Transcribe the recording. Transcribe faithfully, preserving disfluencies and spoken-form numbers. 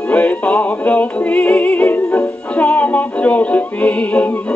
Grace of Delphine, charm of Josephine.